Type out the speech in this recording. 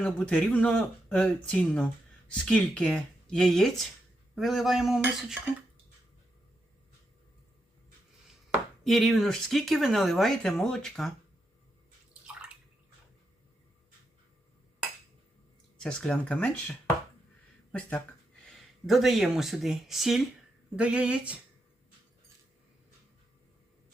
Бути рівно цінно, скільки яєць виливаємо в мисочку. І рівно ж скільки ви наливаєте молочка. Ця склянка менше. Ось так. Додаємо сюди сіль до яєць.